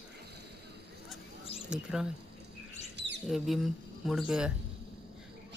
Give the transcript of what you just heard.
दिख रहा है, ये बीम मुड़ गया है।